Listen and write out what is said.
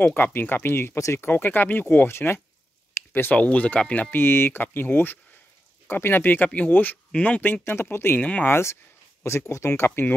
Qual capim? Capim pode ser qualquer capim de corte, né? O pessoal usa capim napier, capim roxo. Capim napier e capim roxo não tem tanta proteína, mas você cortar um capim